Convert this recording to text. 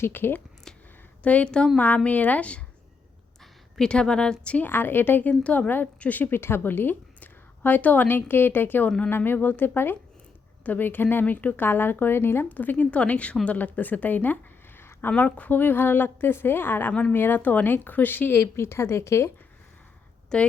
শিখে। তো এই তো মা মেয়েরা পিঠা বানাচ্ছি, আর এটা কিন্তু আমরা চুষি পিঠা বলি, হয়তো অনেকে এটাকে অন্য নামে বলতে পারে। তবে এখানে আমি একটু কালার করে নিলাম, তবে কিন্তু অনেক সুন্দর লাগতেছে, তাই না? আমার খুবই ভালো লাগতেছে, আর আমার মেয়েরা তো অনেক খুশি এই পিঠা দেখে। তো।